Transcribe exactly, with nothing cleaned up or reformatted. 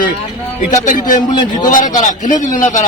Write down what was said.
এটা থেকে তো অ্যাম্বুলেন্স দিতে পারে তারা, কেন দিল না তারা?